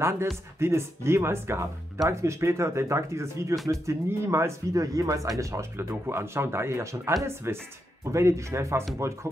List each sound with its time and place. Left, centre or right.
0.6 s speech: right